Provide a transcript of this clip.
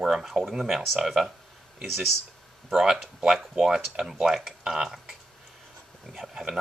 Where I'm holding the mouse over is this bright black, white and black arc. We have another.